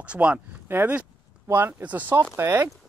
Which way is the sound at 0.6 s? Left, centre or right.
Right.